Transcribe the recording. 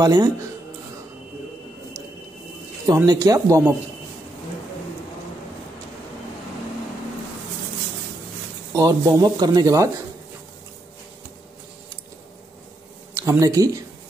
वाले हैं। तो हमने किया वार्म अप, और वार्म अप करने के बाद हमने की।